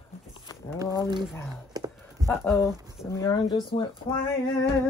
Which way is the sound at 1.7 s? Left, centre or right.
Centre.